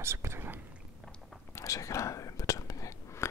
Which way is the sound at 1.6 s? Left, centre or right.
Left.